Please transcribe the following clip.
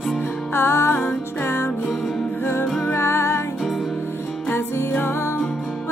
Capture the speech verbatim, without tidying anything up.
Are drowning her eyes as we all.